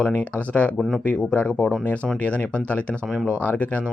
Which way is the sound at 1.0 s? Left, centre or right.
Left.